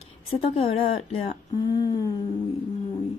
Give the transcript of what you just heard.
Este toque dorado le da muy, muy